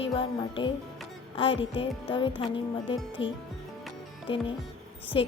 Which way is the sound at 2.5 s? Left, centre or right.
Left.